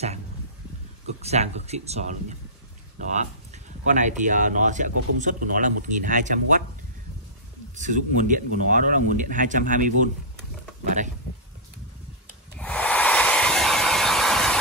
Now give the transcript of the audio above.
Sang, cực sang, cực xịn sò luôn nhé. Đó. Con này thì nó sẽ có công suất của nó là 1200W. Sử dụng nguồn điện của nó đó là nguồn điện 220V. Và đây.